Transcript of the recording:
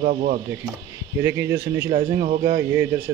वो आप देखें। ये देखें इधर से इनिशियलाइजिंग हो गया, ये इधर से।